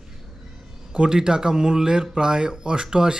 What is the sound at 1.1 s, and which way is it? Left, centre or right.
A man's voice, right.